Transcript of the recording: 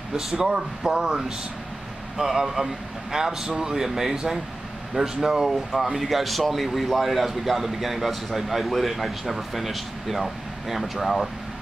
The cigar burns absolutely amazing. There's no, I mean, you guys saw me relight it as we got in the beginning. That's because I lit it and I just never finished, you know, amateur hour.